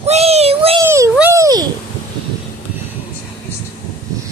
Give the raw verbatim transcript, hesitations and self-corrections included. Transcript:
Wee, wee, wee.